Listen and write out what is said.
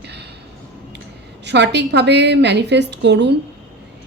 সঠিকভাবে ম্যানিফেস্ট করুন।